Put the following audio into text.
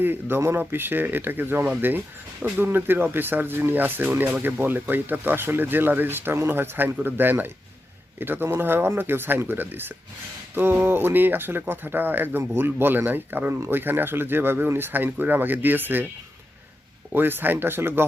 দমন অফিসে এটাকে জমা দেই, তো দুর্নীতির অফিসার যিনি আছে উনি আমাকে বলে, কয় এটা তো আসলে জেলা রেজিস্ট্রার মনে হয় সাইন করে দেয় নাই, এটা তো মনে হয় অন্য কেউ সাইন করে দিছে। তো উনি আসলে কথাটা একদম ভুল বলে নাই, কারণ ওইখানে আসলে যেভাবে উনি সাইন করে আমাকে দিয়েছে ওই সাইনটা আসলে।